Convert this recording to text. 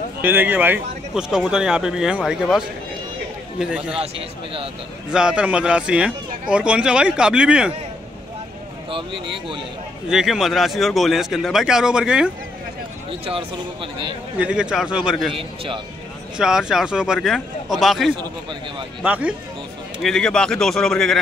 ये देखिए भाई कुछ कबूतर यहाँ पे भी हैं भाई के पास। ये देखिए मद्रासी इसमें ज़्यादातर मद्रासी हैं। और कौन से भाई, काबली भी हैं? काबली नहीं है, गोले हैं। देखिए मद्रासी और गोले हैं इसके अंदर। भाई क्या रुपये पर के हैं? ये 400 रुपये पर के हैं। ये देखिए 400 रुपये के, 3 4 4 400 रुपये के हैं। और बाकी 200 रुपये पर के, बाकी 200। ये देखिए बाकी 200 रुपये के।